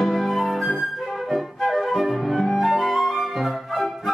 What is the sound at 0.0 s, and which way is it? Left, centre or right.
Flute, centre.